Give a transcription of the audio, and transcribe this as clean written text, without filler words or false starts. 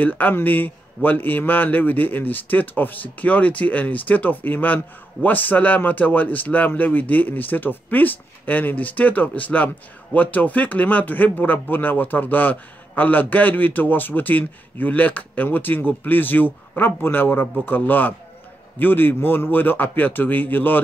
Bil amni wal iman, lɛ wi de in the state of security and in the state of iman. Was salamata wal Islam, lɛ wi de in the state of peace and in the state of Islam. Wa tawfiq lima tuhibbu rabbuna wa tarda. Allah gayd wi towards wetin yu lɛk ɛn wetin go pliz yu. Rabbuna wa rabbuka Allah. Yu di mun we dɔn apia to wi, yu Lord.